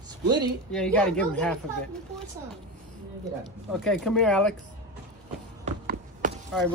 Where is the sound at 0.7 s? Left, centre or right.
Centre.